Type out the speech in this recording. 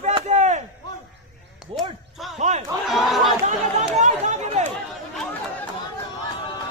Board.